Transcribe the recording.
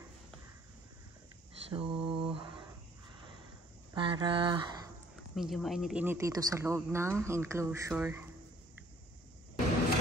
So, para medyo mainit-init dito sa loob ng enclosure.